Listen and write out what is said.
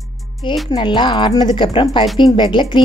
Cake நல்லா ஆறுனதுக்கப்புறம் piping பேக்கில் க்ரீம்.